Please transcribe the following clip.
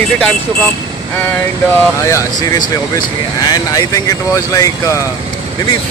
Easy times to come and Yeah, seriously, obviously. And I think it was like maybe.